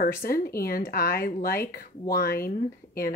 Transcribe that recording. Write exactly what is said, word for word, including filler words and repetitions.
Person, and I like wine, and